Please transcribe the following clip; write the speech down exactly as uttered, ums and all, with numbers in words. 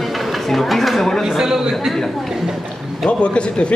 Si lo pisas se vuelve a cerrar. Mira, mira. No, pues es que si te fijas.